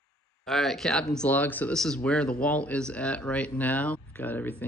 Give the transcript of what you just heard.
All right, captain's log. So this is where the wall is at right now. Got everything.